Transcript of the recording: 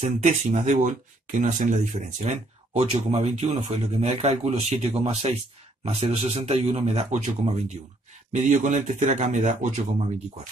Centésimas de volt que no hacen la diferencia. ¿Ven? 8,21 fue lo que me da el cálculo, 7,6 más 0,61 me da 8,21. Medido con el tester acá me da 8,24.